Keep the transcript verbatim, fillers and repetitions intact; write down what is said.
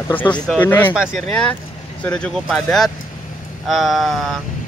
Terus terus gitu. Ini terus pasirnya sudah cukup padat. Uh,